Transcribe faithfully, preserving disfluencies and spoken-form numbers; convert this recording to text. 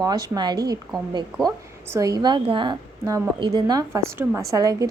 Wash ಮಾಡಿ ಇಟ್ಕೊಬೇಕು. So ಇವಾಗ ನಾವು ಇದನ್ನು ಫಸ್ಟು ಮಸಾಲೆಗೆ.